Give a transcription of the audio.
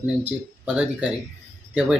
संघटनांचे पदाधिकारी त्या.